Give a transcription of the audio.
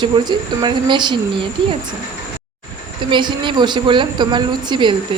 পড়েছি তোমার মেশিন নিয়ে, ঠিক আছে? তো মেশিন নিয়ে বসে পড়লাম তোমার লুচি বেলতে।